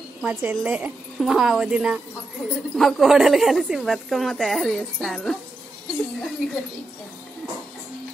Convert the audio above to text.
మా చెల్లె, మా వదిన, మా కోడలు కలిసి బతుకమ్మ తయారు చేస్తారు.